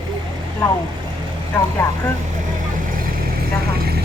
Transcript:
เราอย่าพึ่ง นะคะ